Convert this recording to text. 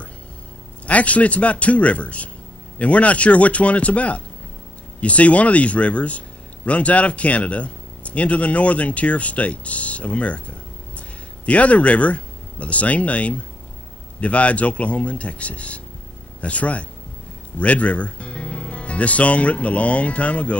Actually, it's about two rivers, and we're not sure which one it's about. You see, one of these rivers runs out of Canada into the northern tier of states of America. The other river, by the same name, divides Oklahoma and Texas. That's right, Red River. And this song written a long time ago.